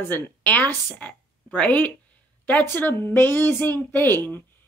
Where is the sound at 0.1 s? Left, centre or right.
Left.